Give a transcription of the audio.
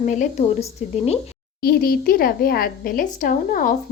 ಮೇಲೆ ತೋರಿಸ್ತಿದ್ದೀನಿ. ಈ ರೀತಿ ರವೆ ಆದಮೇಲೆ ಸ್ಟವ್ನ ಆಫ್.